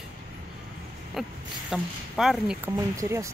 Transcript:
Вот там парни, кому интересно.